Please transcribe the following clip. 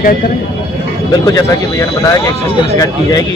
शिकायत करेंगे? बिल्कुल, जैसा कि भैया ने बताया कि एक्साइज की शिकायत की जाएगी।